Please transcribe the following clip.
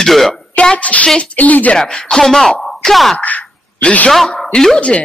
Leaders. 5-6 лидеров. Comment? Как? Les gens Люди.